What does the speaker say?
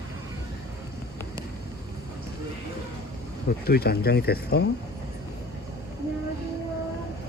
로또 이제 안정이 됐어? 안녕하세요.